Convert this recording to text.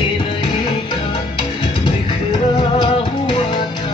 नहीं था, बिखरा हुआ था।